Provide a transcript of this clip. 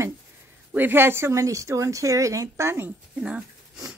We've had so many storms here, it ain't funny, you know.